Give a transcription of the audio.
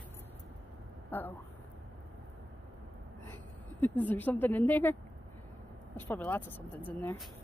Uh-oh. Is there something in there? There's probably lots of somethings in there.